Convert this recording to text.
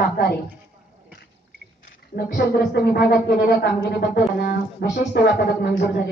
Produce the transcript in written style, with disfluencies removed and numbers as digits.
आकारे नक्षलग्रस्त विभागात केलेल्या कामगिरीबद्दल त्यांना विशेष सेवा पदक मंजूर झाले.